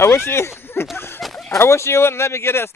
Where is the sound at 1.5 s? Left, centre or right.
Left.